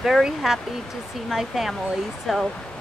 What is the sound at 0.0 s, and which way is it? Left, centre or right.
Speech, centre.